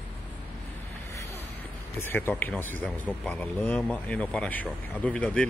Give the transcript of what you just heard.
Esse retoque que nós fizemos no para-lama e no para-choque. A dúvida dele